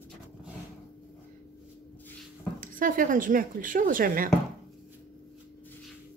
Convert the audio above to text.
صافي غنجمع كلشي ونرجع معاكم.